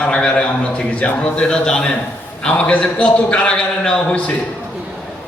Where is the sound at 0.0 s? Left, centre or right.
Centre.